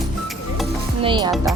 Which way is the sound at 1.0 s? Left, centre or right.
Centre.